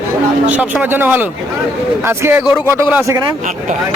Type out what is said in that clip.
সবসময়ের জন্য ভালো। আজকে গরু কতগুলো আছে এখানে? 8টা।